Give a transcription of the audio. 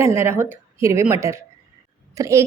घालणार आहोत हिरवे मटर. तर एक